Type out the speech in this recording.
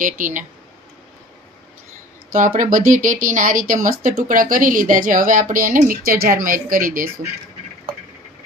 ટેટીના. તો આપણે બધી ટેટીના આ રીતે મસ્ત ટુકડા કરી લીધા છે. હવે આપણે એને મિક્સર જારમાં એડ કરી દઈશું.